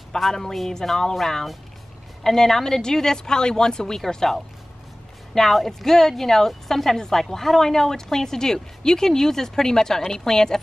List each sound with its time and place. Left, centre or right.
0.2 s speech: centre